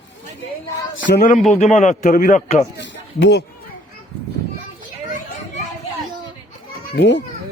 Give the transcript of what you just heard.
Sanırım buldum anahtarı. Bir dakika. Bu. Bu.